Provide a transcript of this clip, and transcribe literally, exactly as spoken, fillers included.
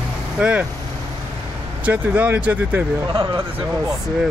E, četiri dani, četiri tebi, ja. Pa, brate, sve po pola. Sve.